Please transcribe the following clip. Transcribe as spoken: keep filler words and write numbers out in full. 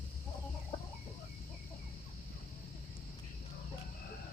(no speech)